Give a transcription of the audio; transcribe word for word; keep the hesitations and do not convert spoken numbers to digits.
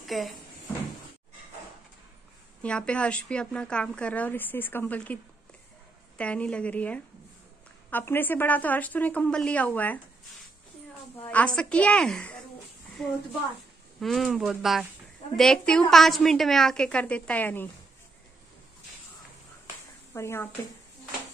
Okay. यहाँ पे हर्ष भी अपना काम कर रहा है और इससे इस कंबल की तह नहीं लग रही है। अपने से बड़ा तो हर्ष तूने कंबल लिया हुआ है। आज तक किया है बहुत बार। हम्म बहुत बार। देखती हूँ पांच मिनट में आके कर देता है या नहीं। और यहाँ पे।